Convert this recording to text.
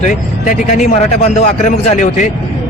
त्या ठिकाणी मराठा बांधव आक्रमक झाले होते.